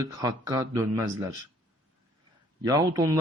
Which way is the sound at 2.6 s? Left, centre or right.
Centre.